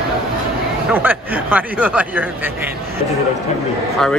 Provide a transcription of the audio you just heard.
Why do you look like you're in pain? All right, we